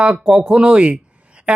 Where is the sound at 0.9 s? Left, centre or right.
Right.